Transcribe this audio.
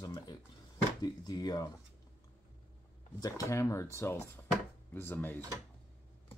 The camera itself is amazing.